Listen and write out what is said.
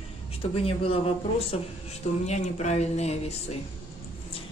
Чтобы не было вопросов, что у меня неправильные весы.